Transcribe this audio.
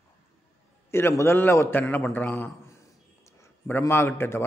இதில் முதல்ல ஒருத்தன் என்ன பண்ணுறான், பிரம்மா கிட்ட.